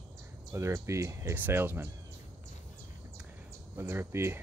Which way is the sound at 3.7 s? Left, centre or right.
Right.